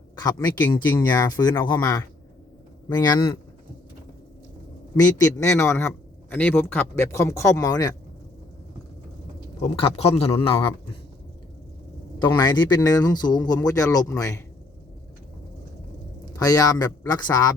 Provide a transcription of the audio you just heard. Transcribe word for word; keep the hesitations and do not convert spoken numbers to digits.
ขับไม่เก่งจริงอย่าฝืนเอาเข้ามา ไม่งั้น มีติดแน่นอนครับ อันนี้ผมขับแบบค่อมๆเอาเนี่ย ผมขับค่อมถนนเอาครับ ตรงไหนที่เป็นเนินสูงๆผมก็จะหลบหน่อย พยายามแบบรักษา